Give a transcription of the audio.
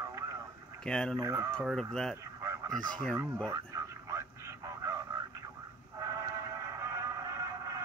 Okay, I don't know what part of that is him, but.